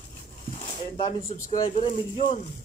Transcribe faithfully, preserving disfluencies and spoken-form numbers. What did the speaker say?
Ay, ang daming subscriber eh, milyon.